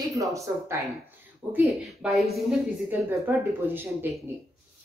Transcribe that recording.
Take lots of time, okay, by using the physical vapor deposition technique.